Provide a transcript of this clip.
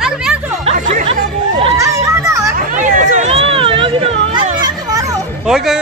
나를 왜 안 줘? 아, 하라고. 나 이거 하자. 여기도 줘, 여기도. 나를 왜 안 줘, 바로. 그러니까.